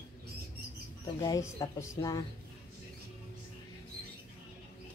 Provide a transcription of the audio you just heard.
Ito guys, tapos na.